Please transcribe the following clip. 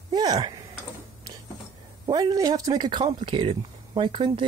Yeah. Why do they have to make it complicated? Why couldn't they